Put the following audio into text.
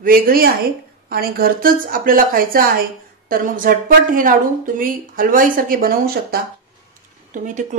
वेगळी आहे आणि घरचंच आपल्याला खायचं आहे, तर मग झटपट हे लाडू तुम्ही हलवाईसारखे बनवू शकता. तुम्ही ते.